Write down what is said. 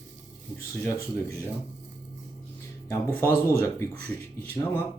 Çünkü sıcak su dökeceğim. Yani bu fazla olacak bir kuş için ama.